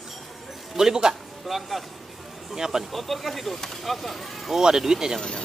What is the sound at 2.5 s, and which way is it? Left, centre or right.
Speech, centre.